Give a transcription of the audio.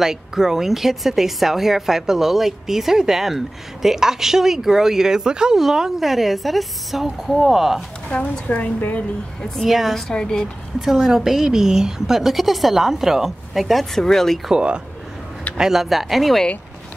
Like growing kits that they sell here at Five Below, like these are them. They actually grow, you guys. Look how long that is. That is so cool. That one's growing barely. It's barely started. It's a little baby. But look at the cilantro. Like that's really cool. I love that. Anyway,